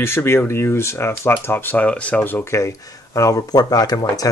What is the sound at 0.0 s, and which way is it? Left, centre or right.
Speech, left.